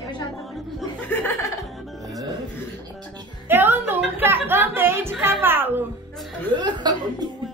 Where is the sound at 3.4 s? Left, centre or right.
Centre.